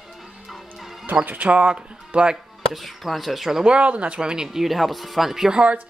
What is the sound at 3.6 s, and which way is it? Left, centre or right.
Speech, right.